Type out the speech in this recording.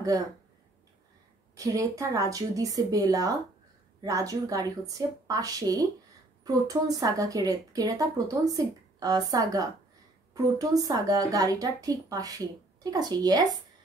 Kereta Raju di sebelah, রাজুর গাড়ি হচ্ছে পাশেই। Proton Saga kereta Proton Saga, Proton Saga গাড়িটার ঠিক পাশে, ঠিক আছে? ইয়েস।